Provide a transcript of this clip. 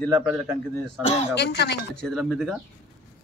జిల్లా ప్రజలకు అంకితం చేసే సమయం కాబట్టి చేతుల మీదుగా.